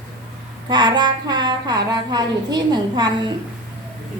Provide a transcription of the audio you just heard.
ค่ะราคาค่ะราคาอยู่ที่1,000